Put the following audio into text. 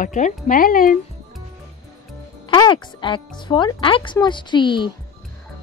Watermelon. X, X for Xmas tree.